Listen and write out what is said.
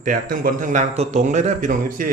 แตกทั้งบนทั้งล่างตัวตรงเลยเด้อพี่น้อง FC